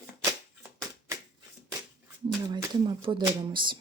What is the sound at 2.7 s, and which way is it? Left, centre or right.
Speech, right.